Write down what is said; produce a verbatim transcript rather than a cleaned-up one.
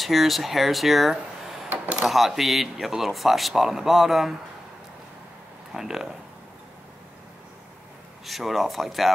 Here's a hare's ear with the hot bead. You have a little flash spot on the bottom. Kinda show it off like that.